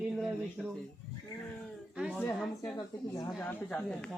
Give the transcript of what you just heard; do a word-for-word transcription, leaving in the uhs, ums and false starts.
इंद्र, विष्णु। तो इसलिए हम क्या करते हैं कि जहाँ जहाँ पे जाते हैं।